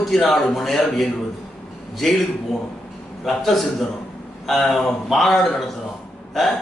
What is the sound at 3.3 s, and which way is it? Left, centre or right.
A man's voice, centre.